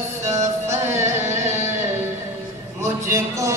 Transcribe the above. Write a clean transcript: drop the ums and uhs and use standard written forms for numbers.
सफर मुझको।